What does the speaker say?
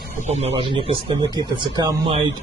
Уповноважені представники ТЦК мають.